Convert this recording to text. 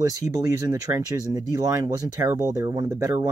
He believes in the trenches, and the D-line wasn't terrible. They were one of the better